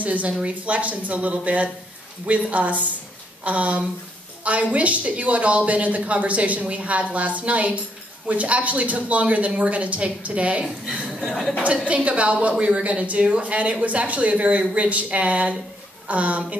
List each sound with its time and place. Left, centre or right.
0.0 s speech: right
11.6 s speech: right